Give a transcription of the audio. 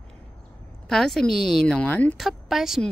바우새미 농원 텃밭입니다.